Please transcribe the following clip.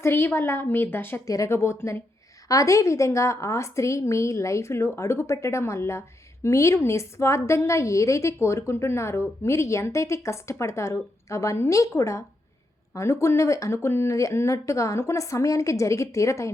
స్త్రీ వల్ల మీ దశ తిరగబోతుందని, అదేవిధంగా ఆ స్త్రీ మీ లైఫ్లో అడుగుపెట్టడం వల్ల మీరు నిస్వార్థంగా ఏదైతే కోరుకుంటున్నారో, మీరు ఎంతైతే కష్టపడతారో అవన్నీ కూడా అనుకున్నది అన్నట్టుగా అనుకున్న సమయానికి జరిగి తీరతాయి.